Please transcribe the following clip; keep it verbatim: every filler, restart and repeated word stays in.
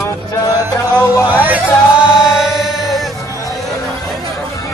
จะถวายใจ